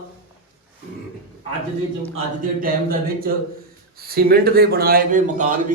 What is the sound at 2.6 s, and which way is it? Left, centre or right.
Speech, right.